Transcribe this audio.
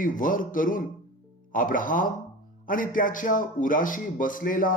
वर करून अब्राहाम आणि त्याच्या उराशी बसलेला.